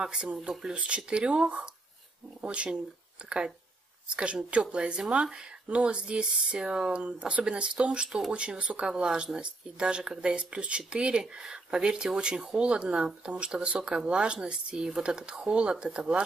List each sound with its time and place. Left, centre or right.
0.0 s speech: centre
0.7 s speech: right